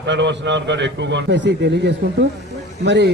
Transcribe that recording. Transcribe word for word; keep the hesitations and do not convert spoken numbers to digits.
మాట్లాడవలసిన వారు కూడా ఎక్కువగా చెప్పేసి తెలియజేసుకుంటూ మరి.